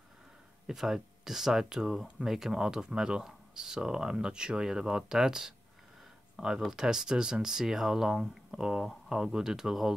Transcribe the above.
If I decide to make him out of metal. So I'm not sure yet about that. I will test this and see how long or how good it will hold.